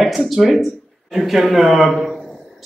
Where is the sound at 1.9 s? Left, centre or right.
Centre.